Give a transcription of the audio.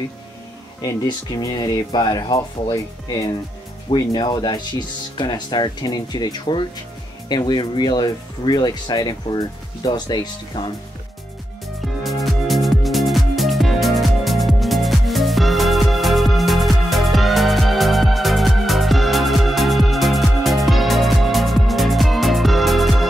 In this community, but hopefully, and we know that she's gonna start attending to the church, and we're really, really excited for those days to come.